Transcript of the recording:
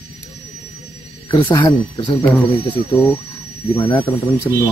Keresahan pada komunitas itu, di mana teman-teman bisa.